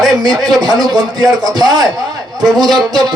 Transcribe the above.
আরে মিত্র ভানু গন্তিয়ার কথায় প্রভুদত্ত।